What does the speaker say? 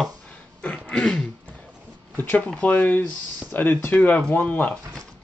The triple plays, I did 2, I have 1 left.